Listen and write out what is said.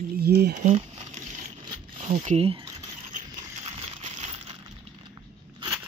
ये है, ओके।